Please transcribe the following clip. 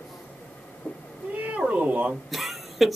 Yeah, we're a little long.